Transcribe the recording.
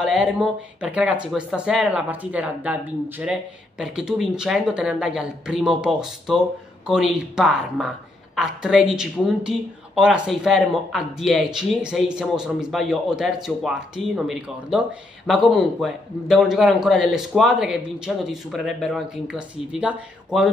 Palermo, perché ragazzi questa sera la partita era da vincere, perché tu vincendo te ne andavi al primo posto con il Parma a 13 punti, ora sei fermo a 10, siamo se non mi sbaglio o terzi o quarti, non mi ricordo, ma comunque devono giocare ancora delle squadre che vincendo ti supererebbero anche in classifica. Quando